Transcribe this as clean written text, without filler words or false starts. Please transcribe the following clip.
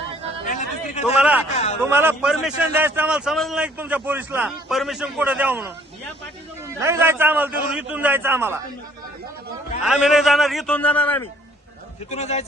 तुम्हाला परमिशन द्यायचं आम्हाला समजलं नाही का तुमच्या पोलीसला परमिशन कुठे द्यावं म्हणून? नाही जायचं आम्हाला तिथून, इथून जायचं आम्हाला. आम्ही नाही जाणार, इथून जाणार आम्ही. तिथून जायचं.